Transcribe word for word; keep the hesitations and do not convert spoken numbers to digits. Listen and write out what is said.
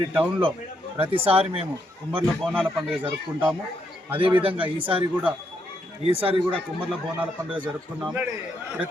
టౌన్లో ప్రతిసారి మేము కుమ్మర్ల బోనాల పండుగ జరుపుకుంటాము. అదేవిధంగా ఈసారి కూడా ఈసారి కూడా కుమ్మర్ల బోనాల పండుగ జరుపుకున్నాము. ప్రతి.